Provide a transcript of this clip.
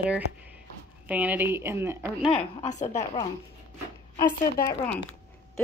Vanity in the, or no, I said that wrong. I said that wrong.